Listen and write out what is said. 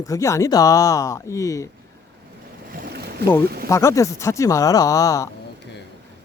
그게 아니다. 이 뭐 바깥에서 찾지 말아라. 오케이.